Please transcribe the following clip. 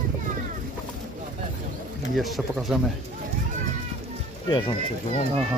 I jeszcze pokażemy. Zwierząt się. Aha.